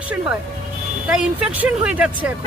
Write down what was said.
হয়, তাই ইনফেকশন হয়ে যাচ্ছে এখন।